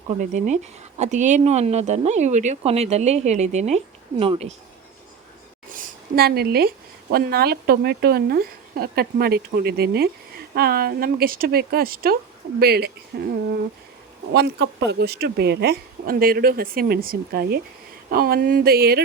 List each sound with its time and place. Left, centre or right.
0.2 s speech: right
5.7 s a woman's voice: right
14.3 s a woman's voice: right